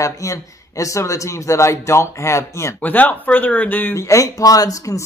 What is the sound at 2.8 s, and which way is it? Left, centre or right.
Speech, left.